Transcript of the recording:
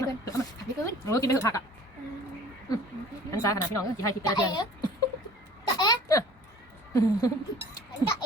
เกิน เออกินไปเถอะผักอ่ะ อันซาขนาดพี่น้องที่ให้คลิปแต่ละเทื่อ จะเอ๋